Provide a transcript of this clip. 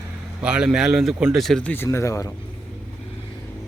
வாழை மேலே வந்து கொண்ட சிறுத்து சின்னதாக வரும்.